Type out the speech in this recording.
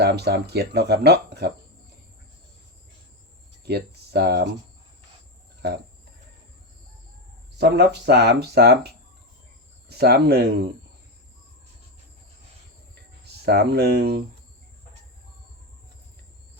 337เนาะครับเนาะครับ 73ครับ สำหรับ 3 3 3 1 3 1